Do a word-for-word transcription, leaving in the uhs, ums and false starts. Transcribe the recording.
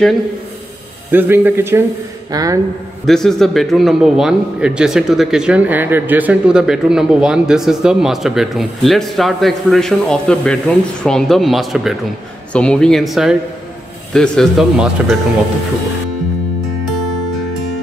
This being the kitchen, and this is the bedroom number one adjacent to the kitchen, and adjacent to the bedroom number one, this is the master bedroom. Let's start the exploration of the bedrooms from the master bedroom. So moving inside, this is the master bedroom of the floor.